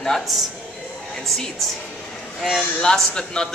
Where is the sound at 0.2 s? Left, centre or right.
Centre.